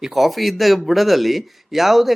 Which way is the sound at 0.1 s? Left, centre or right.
Centre.